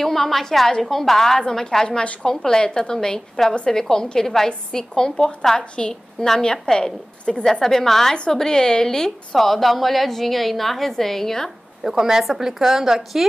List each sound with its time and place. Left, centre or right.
0.0 s a woman's voice: centre
1.9 s a woman's voice: left
7.6 s a woman's voice: centre
11.8 s a woman's voice: centre